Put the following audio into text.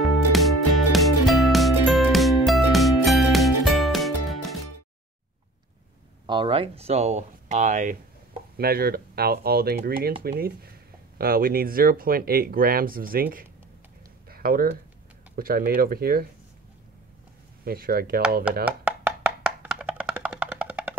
Alright, so I measured out all the ingredients we need. We need 0.8 grams of zinc powder, which I made over here. Make sure I get all of it out.